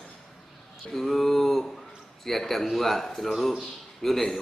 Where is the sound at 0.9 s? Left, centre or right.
Centre.